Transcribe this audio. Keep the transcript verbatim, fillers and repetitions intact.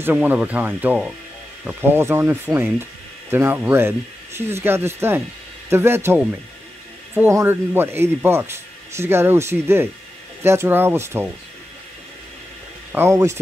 A one-of-a-kind dog. Her paws aren't inflamed. They're not red. She just got this thing. The vet told me. four hundred and what, eighty bucks. She's got O C D. That's what I was told. I always